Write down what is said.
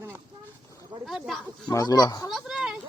মাছগুলা।